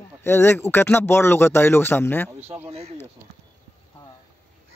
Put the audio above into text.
ए देख, उ कितना बड़ लौकता ई लोग सामने। अभी सब नहीं दिए।